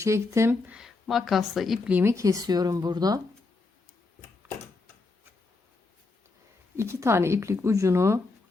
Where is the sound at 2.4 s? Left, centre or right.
Right.